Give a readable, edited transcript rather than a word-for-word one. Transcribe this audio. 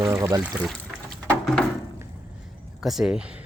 Mga kabaltrip. Kasi